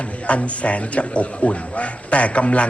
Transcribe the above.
อันแสนจะอบอุ่น แต่กำลัง